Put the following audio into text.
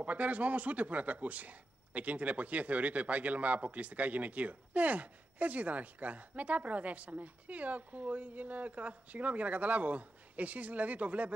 Ο πατέρας μου όμως ούτε που να τα ακούσει. Εκείνη την εποχή θεωρεί το επάγγελμα αποκλειστικά γυναικείο. Ναι, έτσι ήταν αρχικά. Μετά προοδεύσαμε. Τι ακούω η γυναίκα. Συγγνώμη για να καταλάβω. Εσείς δηλαδή το βλέπετε.